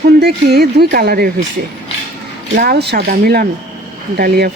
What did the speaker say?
এখন দেখি দুই কালারের হয়েছে, লাল সাদা মিলানো ডালিয়া।